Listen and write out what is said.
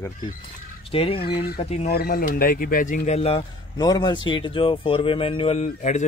करती। Steering wheel कति normal Hyundai की बैजिंग गला, नॉर्मल सीट जो 4 वे मैनुअल।